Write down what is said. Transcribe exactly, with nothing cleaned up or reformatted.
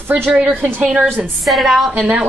Refrigerator containers and set it out, and that